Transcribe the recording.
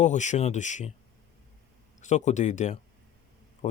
Кого що на душі, хто куди йде.